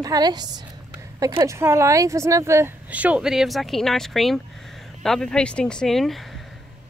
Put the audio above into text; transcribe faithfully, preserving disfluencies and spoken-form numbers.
Palace, like Country Alive. There's another short video of Zach eating ice cream that I'll be posting soon.